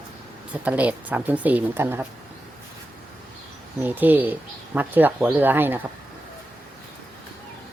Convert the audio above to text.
สแตนเลส304เหมือนกันนะครับ มีที่มัดเชือกหัวเรือให้นะครับ